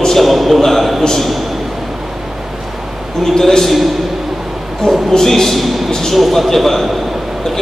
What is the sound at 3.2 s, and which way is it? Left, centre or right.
Speech, centre.